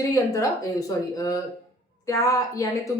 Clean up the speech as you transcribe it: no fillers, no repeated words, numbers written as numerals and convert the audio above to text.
यंत्र, सॉरी, त्या याने तुम्ही.